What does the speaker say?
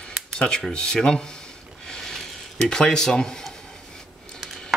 Set screws, see them? Replace them.